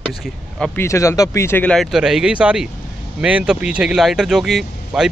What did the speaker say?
इसकी। अब पीछे चलता, पीछे की लाइट तो रह गई सारी, मेन तो पीछे की लाइट है जो कि भाई।